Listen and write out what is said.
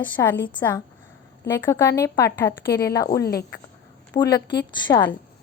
शालीचा लेखकाने पाठात केलेला उल्लेख. पुलकित शाल.